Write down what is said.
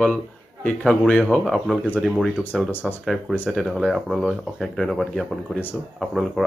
শিক্ষাগুৰুৱে হওক, আপোনালোকে যদি মোৰ ইউটিউব চেনেলটো ছাবস্ক্ৰাইব কৰিছে, তেনেহ'লে আপোনালৈ অশেষ ধন্যবাদ জ্ঞাপন কৰিছোঁ। আপোনালোকৰ।